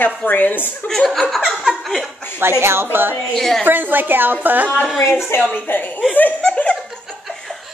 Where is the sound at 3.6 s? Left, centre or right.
Right.